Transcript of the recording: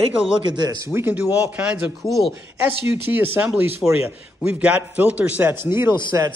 Take a look at this. We can do all kinds of cool SUT assemblies for you. We've got filter sets, needle sets.